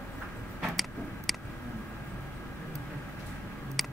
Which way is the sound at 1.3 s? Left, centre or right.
Centre.